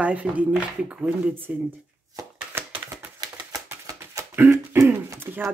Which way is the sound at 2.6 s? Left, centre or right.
Right.